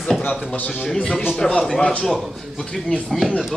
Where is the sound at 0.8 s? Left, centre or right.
Centre.